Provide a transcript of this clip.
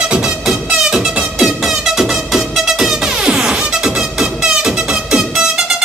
(no speech)